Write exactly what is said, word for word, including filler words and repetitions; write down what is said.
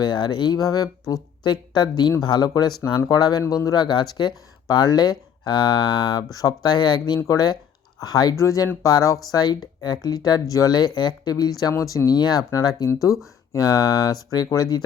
আর এইভাবে প্রত্যেকটা দিন ভালো করে স্নান করাবেন বন্ধুরা গাছকে। পারলে সপ্তাহে একদিন করে হাইড্রোজেন পারঅক্সাইড এক লিটার জলে এক টেবিল চামচ নিয়ে আপনারা কিন্তু স্প্রে করে দিতে।